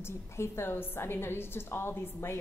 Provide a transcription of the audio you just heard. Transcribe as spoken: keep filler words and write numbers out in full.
deep pathos. I mean, there's just all these layers.